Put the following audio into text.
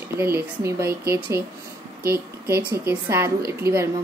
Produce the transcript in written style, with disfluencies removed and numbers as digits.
એટલે લક્ષ્મીબાઈ કહે છે કે સારું, એટલી વારમાં.